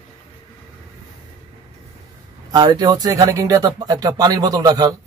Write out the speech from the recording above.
আর এটা হচ্ছে এখানে কিন্তু একটা পানির বোতল রাখার।